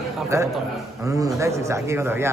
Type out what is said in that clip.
ครับ แล้ว ได้ศึกษาเกมมาต่อยยัง